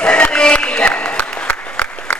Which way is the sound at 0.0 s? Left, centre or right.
Left.